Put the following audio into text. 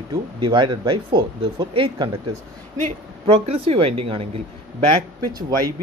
2 divided by 4, therefore 8 conductors. ഇനി progressive winding ആണെങ്കിൽ back pitch YB.